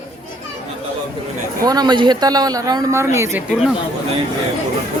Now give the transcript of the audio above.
हो ना, म्हणजे हे तलावाला राऊंड मारून यायचंय पूर्ण.